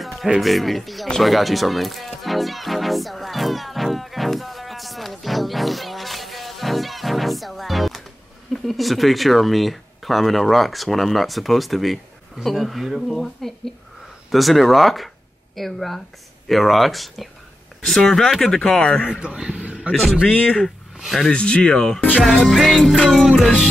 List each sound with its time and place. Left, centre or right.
0.0 s speech: centre
1.2 s music: centre
8.5 s speech: centre
18.8 s speech: left
19.0 s a man's voice: centre
19.9 s a man's voice: right
21.3 s speech: left
21.7 s speech: centre
22.5 s speech: centre